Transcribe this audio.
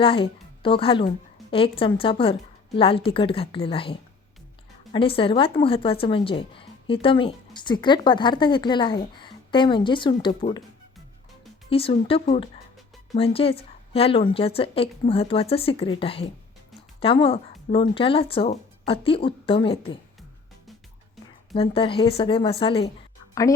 आहे तो घालून एक चमचाभर लाल तिखट घातलेलं आहे. आणि सर्वात महत्त्वाचं म्हणजे इथं मी सिक्रेट पदार्थ घेतलेला आहे, ते म्हणजे सुंठपूड. ही सुंठपूड म्हणजेच ह्या लोणच्याचं एक महत्त्वाचं सिक्रेट आहे. त्यामुळं लोणच्याला चव अतिउत्तम येते. नंतर हे सगळे मसाले आणि.